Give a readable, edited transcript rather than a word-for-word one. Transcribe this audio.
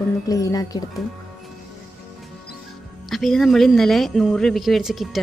ഒന്ന് ക്ലീൻ ആക്കി എടുത്തു. അപ്പോൾ ഇത് നമ്മൾ ഇന്നലെ 100 രൂപയ്ക്ക് മേടിച്ച കിറ്റാണ്.